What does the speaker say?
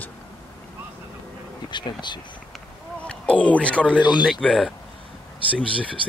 Expensive. Oh, and he's got a little nick there. Seems as if it's